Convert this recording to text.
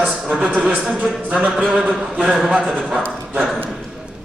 Робити висновки з даного приводу і реагувати адекватно. Дякую.